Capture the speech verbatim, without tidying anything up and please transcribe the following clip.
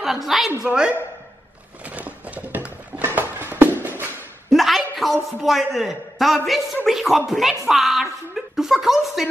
Das sein soll? Ein Einkaufsbeutel. Aber willst du mich komplett verarschen? Du verkaufst den